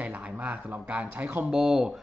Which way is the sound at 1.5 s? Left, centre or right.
Centre.